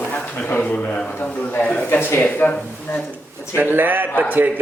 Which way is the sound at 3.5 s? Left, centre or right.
Right.